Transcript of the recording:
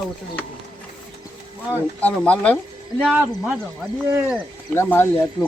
આ રૂમાલ લાવ. એટલે આ રૂમાલ રવા દે. એટલે મારે લેટલું.